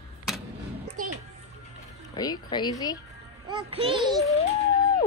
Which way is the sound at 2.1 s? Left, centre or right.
Centre.